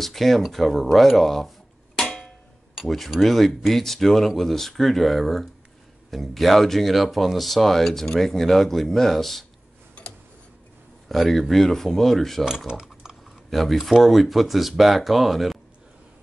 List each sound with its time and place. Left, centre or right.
0.0 s speech: centre
2.0 s a sound: centre
2.7 s speech: centre
10.0 s tick-tock: left
11.1 s speech: centre
12.4 s speech: centre
13.5 s speech: centre